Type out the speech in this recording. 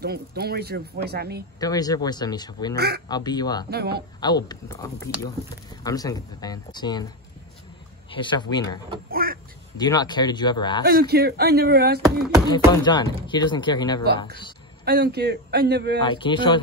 Don't raise your voice at me. Don't raise your voice at me, Chef Wiener. I'll beat you up. No, I won't. I will beat you up. I'm just gonna get the fan. Seeing. Hey, Chef Wiener. Do you not care? Did you ever ask? I don't care. I never asked. Hey, Fun John. He doesn't care. He never asked. I don't care. I never asked. Alright, can you show us?